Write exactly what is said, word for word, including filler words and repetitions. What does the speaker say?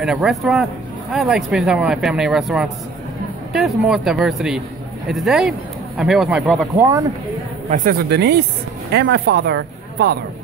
In a restaurant. I like spending time with my family in restaurants. There's more diversity. And today, I'm here with my brother Quan, my sister Denise, and my father, Father.